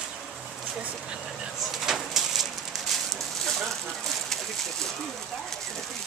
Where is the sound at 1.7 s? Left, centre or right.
Centre.